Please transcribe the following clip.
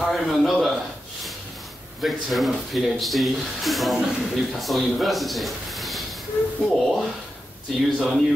I'm another victim of PhD from Newcastle University. Or, to use our new